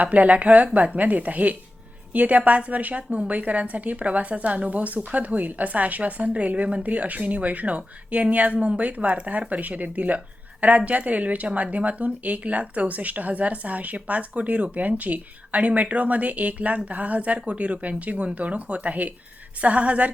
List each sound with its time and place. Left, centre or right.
0.0 s a woman's voice: right